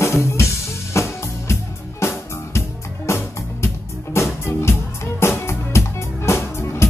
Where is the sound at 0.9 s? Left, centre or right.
Left.